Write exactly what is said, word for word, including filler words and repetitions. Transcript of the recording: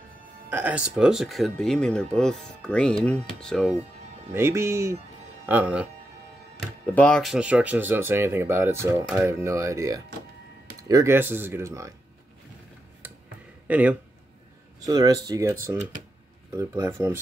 I, I suppose it could be. I mean, they're both green, so maybe? I don't know. The box instructions don't say anything about it, so I have no idea. Your guess is as good as mine. Anywho, so the rest, you got some other platforms.